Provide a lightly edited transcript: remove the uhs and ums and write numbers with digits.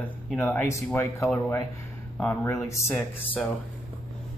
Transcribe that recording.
You know, the icy white colorway, really sick. So.